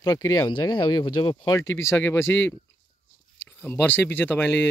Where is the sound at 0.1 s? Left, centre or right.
Left.